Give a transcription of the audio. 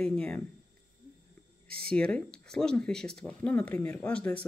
Серы в сложных веществах, ну, например, в H2SO.